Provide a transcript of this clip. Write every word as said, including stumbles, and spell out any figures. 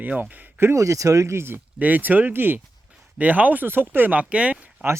그리고 이제 절기지. 내 절기, 내 하우스 속도에 맞게.